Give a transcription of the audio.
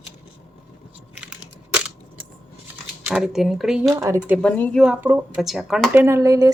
આ રીતે નીકળી ગયો, આ રીતે બની ગયું આપણું. પછી આ કન્ટેનર લઈ.